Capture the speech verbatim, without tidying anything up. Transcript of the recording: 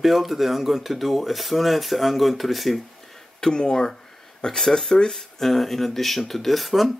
Build that I'm going to do as soon as I'm going to receive two more accessories uh, in addition to this one.